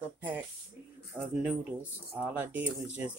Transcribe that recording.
The pack of noodles. All I did was just